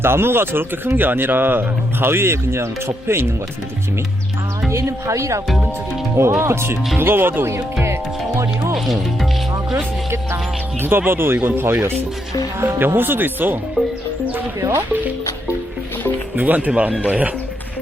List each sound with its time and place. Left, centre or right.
0.0 s speech: right
4.7 s a woman's voice: right
6.4 s speech: right
7.0 s speech: right
10.8 s speech: right
14.6 s speech: right
16.3 s speech: right